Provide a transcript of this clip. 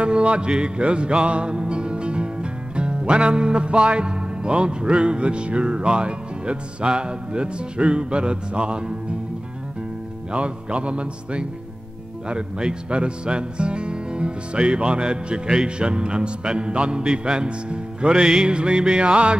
And logic is gone. Winning the fight won't prove that you're right. It's sad, it's true, but it's on. Now if governments think that it makes better sense to save on education and spend on defense, could easily be argued.